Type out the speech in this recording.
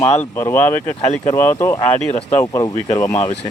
માલ ભરવા આવે કે ખાલી કરવા આવે તો આડી રસ્તા ઉપર ઊભી કરવામાં આવે છે.